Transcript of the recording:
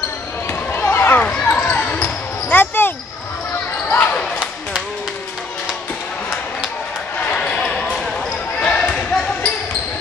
Oh. Nothing. No.